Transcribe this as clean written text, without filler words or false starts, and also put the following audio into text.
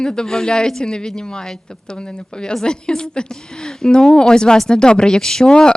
Не додають і не віднімають, тобто вони не пов'язані з тим. Ну, ось, власне, добре, якщо